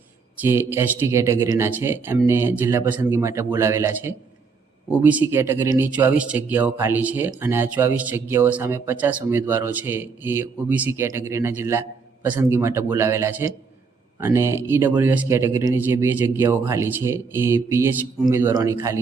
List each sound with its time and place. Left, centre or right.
0.4 s speech: centre